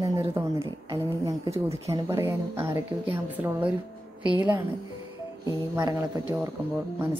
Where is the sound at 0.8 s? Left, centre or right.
Centre.